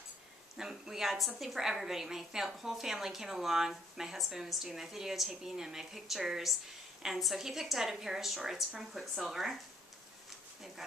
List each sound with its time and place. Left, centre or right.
0.6 s a woman's voice: centre